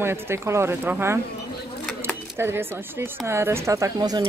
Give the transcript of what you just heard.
Moje tutaj kolory trochę. Te dwie są śliczne, reszta tak może nie.